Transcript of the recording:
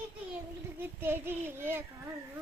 எங்களுக்கு தெரியலையே, காணோம்.